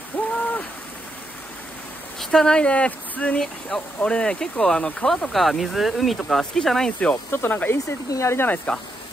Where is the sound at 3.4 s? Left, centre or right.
Centre.